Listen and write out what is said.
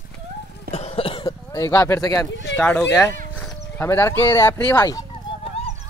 एक बार फिर से गेम स्टार्ट हो गया है। हम इधर के रेफरी भाई।